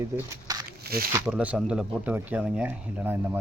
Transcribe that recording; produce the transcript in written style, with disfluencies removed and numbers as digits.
இது வேஸ்ட்டு பொருளை சந்தில் போட்டு வைக்காதீங்க, இல்லைனா இந்த மாதிரி.